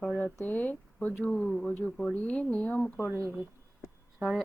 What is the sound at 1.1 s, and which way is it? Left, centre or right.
Speech, centre.